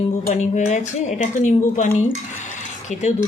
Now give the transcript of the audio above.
নিম্বু পানি হয়ে গেছে। এটা তো নিম্বু পানি খেতেও।